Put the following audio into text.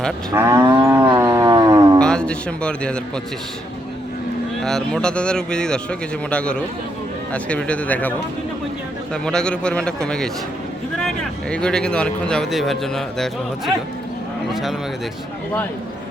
হাট 5 ডিসেম্বর 2025। আর মোটা তাজার উপযোগী দর্শক, কিছু মোটা গরু আজকে ভিডিওতে দেখাবো। তাই মোটা গরুর পরিমাণটা কমে গেছে। এই গরুটা কিন্তু অনেকক্ষণ যাবতীয় এই ভাইয়ের জন্য দেখাশোনা হচ্ছিল, শালমাকে দেখছি।